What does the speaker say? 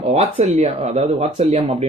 வாத்சல்யம், அதாவது வாத்சல்யம்.